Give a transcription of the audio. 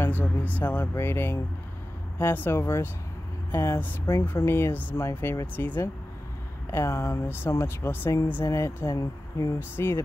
Friends will be celebrating Passover. Spring for me is my favorite season. There's so much blessings in it, and you see the